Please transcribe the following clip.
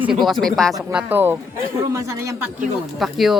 Kasi bukas may pasok na to. Puro man sana yung pakyo. Pakyo.